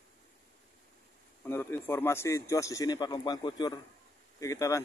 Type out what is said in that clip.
Menurut informasi, Jos di sini pakai umpan kucur sekitaran.